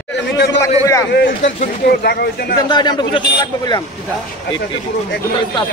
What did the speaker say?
লাগবে কইলাম। আমরা পূজার সময় লাগবে কইলাম।